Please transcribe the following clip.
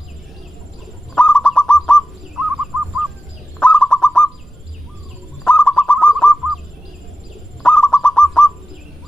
(no speech)